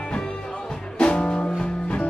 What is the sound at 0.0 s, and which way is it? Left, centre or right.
Music, left.